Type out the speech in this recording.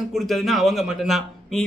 கொடுத்ததுன்னா அவங்க மட்டும்தான்.